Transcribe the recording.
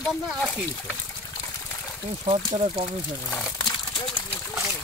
না আর কি? তুমি শতকরা কমই শোনো না।